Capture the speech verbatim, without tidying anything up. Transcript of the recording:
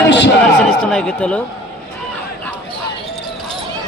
ప్రదర్శనిస్తున్నాయి గిత్తలు.